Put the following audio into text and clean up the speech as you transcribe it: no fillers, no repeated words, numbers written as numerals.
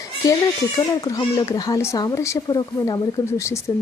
కేంద్ర త్రికోణ గృహంలో గ్రహాలు సామరస్యపూర్వకమైన అమరికను సృష్టిస్తుంది.